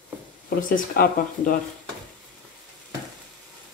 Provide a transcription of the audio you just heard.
Folosesc apa doar.